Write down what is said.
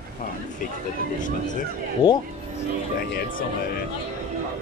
Faren fikk det til bursdagen sin. Å? Det er helt sånn der.